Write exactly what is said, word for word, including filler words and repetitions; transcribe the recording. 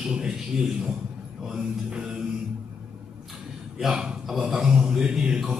Schon echt schwierig noch. Und ähm, ja, aber Bangen machen gilt nicht.